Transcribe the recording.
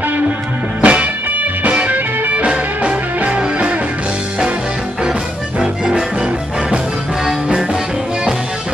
(no speech)